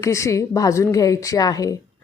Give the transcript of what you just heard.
हलकीशी भाजून घ्यायची आहे.